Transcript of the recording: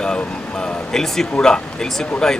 తెలిసి కూడా.